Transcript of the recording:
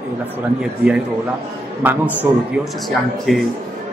E la forania di Airola, ma non solo diocesi, anche